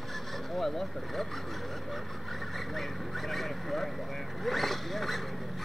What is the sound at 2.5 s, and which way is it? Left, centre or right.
Vehicle, centre.